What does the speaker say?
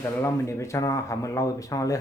Da la mai ne be chana, ha mai lao be chana le.